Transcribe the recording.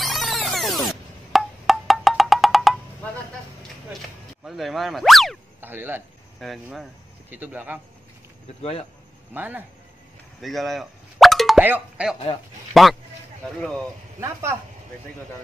Mas dari mana, Mas? Tahlilan. Tahlilan di mana? Situ belakang. Ikut gua yuk. Kemana? Begal ayo. Ayo, ayo. Ayo. Bang. Ntar dulu. Kenapa? Biasanya gua taruh.